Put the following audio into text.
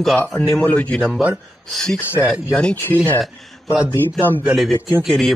का numerology number 6 है, यानी 6 है। प्रदीप नाम वाले व्यक्तियों के लिए।